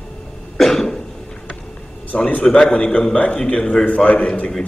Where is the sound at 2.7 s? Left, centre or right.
Left.